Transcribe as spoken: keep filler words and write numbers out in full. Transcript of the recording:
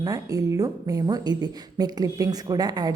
ఇల్లు మేము ఇది. మీ క్లిప్పింగ్స్ కూడా యాడ్.